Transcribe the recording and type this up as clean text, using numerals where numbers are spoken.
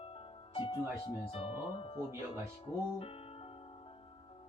집중하시면서 호흡 이어가시고.